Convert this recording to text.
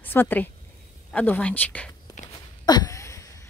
Смотри, одуванчик.